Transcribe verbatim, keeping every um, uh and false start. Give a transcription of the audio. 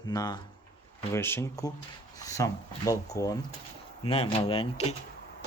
На вишеньку сам балкон, не маленький.